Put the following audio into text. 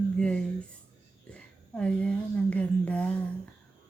Guys. Ayan, ang ganda.